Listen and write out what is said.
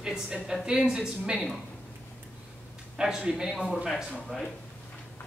It attains its minimum. Actually, minimum or maximum, right?